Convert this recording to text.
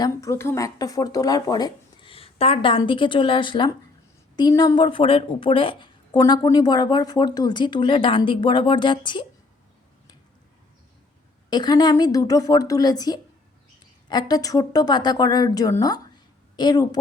প্রথম একটা ফোর তোলার পরে তার ডান দিকে চলে আসলাম। 3 নম্বর ফোরের উপরে কোনাকুনি বরাবর ফোর তুলছি, তুলে ডান দিক বরাবর যাচ্ছি। এখানে আমি দুটো ফোর তুলেছি একটা ছোট্ট পাতা করার জন্য। এর উপর।